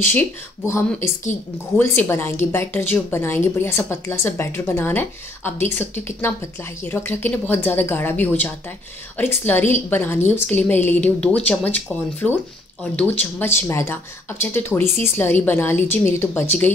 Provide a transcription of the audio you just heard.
Sheet वो हम इसकी घोल से बनाएंगे, बैटर जो बनाएंगे बढ़िया सा पतला सा बैटर बनाना है। आप देख सकते हो कितना पतला है ये, रख रख के ना बहुत ज़्यादा गाढ़ा भी हो जाता है। और एक स्लरी बनानी है, उसके लिए मैं ले रही हूँ 2 चम्मच कॉर्नफ्लोर और 2 चम्मच मैदा। आप चाहे तो थोड़ी सी स्लरी बना लीजिए, मेरी तो बच गई।